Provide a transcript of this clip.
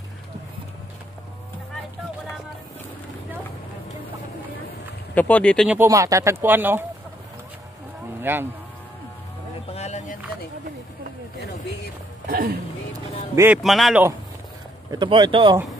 Ito po, dito nyo po matatagpuan, oh. Yan. May pangalan yan dyan eh. Yan o, BF. BF Manalo. BF Manalo. Ito po, ito oh.